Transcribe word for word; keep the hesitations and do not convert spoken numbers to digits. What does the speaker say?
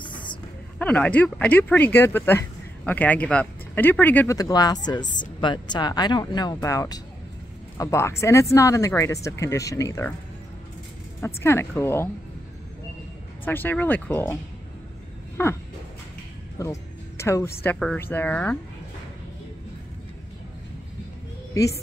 I don't know. I do, I do pretty good with the, okay, I give up. I do pretty good with the glasses, but, uh, I don't know about a box. And it's not in the greatest of condition either. That's kinda cool. It's actually really cool. Huh. Little toe steppers there. Be,